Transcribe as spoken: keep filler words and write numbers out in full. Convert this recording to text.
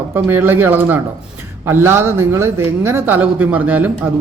ഇപ്പം മേളിലേക്ക് ഇളകുന്നുണ്ടോ? അല്ലാതെ നിങ്ങൾ ഇതെങ്ങനെ തലകുത്തി മറിഞ്ഞാലും അത്.